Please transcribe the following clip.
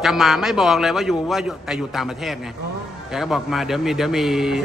จะมาไม่บอกเลยว่าอยู่แต่อยู่ต่างประเทศไง แกก็บอกมาเดี๋ยวมี